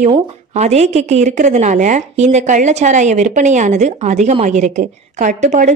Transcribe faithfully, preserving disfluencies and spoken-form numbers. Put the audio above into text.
அதே கிக்கு இருக்கிறதுனால இந்த கள்ளச்சாராய விற்பனையானது அதிகமாகிருக்கு. கட்டுப்பாடு.